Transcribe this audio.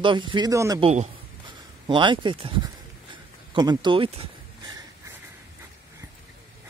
Довгих відео не було. Лайкайте, коментуйте.